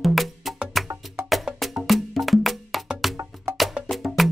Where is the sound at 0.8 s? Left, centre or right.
Right.